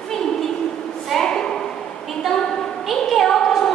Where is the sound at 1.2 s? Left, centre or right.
Centre.